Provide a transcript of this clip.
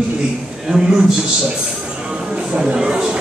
Removes itself from the.